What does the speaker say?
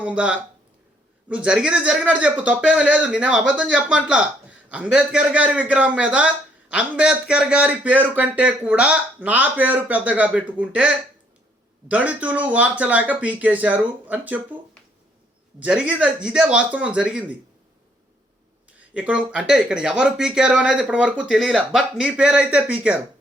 ఉందా? నువ్వు జరిగింది జరిగినట్టు చెప్పు, తప్పేమీ లేదు. నేనేం అబద్ధం చెప్పమంట్లా. అంబేద్కర్ గారి విగ్రహం మీద అంబేద్కర్ గారి పేరు కంటే కూడా నా పేరు పెద్దగా పెట్టుకుంటే దళితులు వార్చలేక పీకేశారు అని చెప్పు. జరిగింది ఇదే వాస్తవం జరిగింది. ఇక్కడ అంటే ఇక్కడ ఎవరు పీకారు అనేది ఇప్పటి వరకు తెలియలే, బట్ నీ పేరైతే పీకారు.